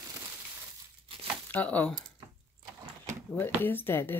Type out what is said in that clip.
Uh-oh. What is that?